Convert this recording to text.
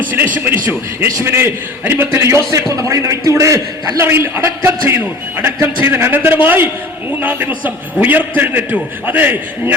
യേശു മരിച്ചു. യേശുവിനെ അരിമത്തിലെ യോസേപ്പ് എന്ന് പറയുന്ന വ്യക്തിയുടെ കല്ലറയിൽ അടക്കം ചെയ്തു. അടക്കം ചെയ്തതിന് അനന്തരമായി മൂന്നാം ദിവസം ഉയർത്തെഴുന്നേറ്റു. അതെ,